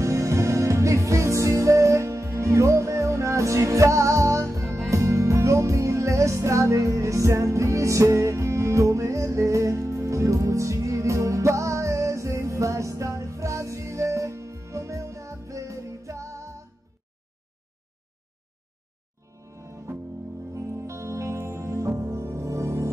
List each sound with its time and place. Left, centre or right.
0.0 s music: right
20.5 s music: right